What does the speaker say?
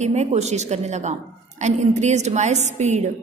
मैं कोशिश करने लगा। And increased my speed.